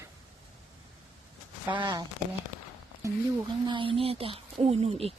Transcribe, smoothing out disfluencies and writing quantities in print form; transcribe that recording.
ไปเห็นไหม มันอยู่ข้างในเนี่ยจ้ะอู้นู่นอีก